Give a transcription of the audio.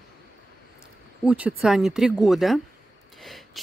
Учатся они 3 года.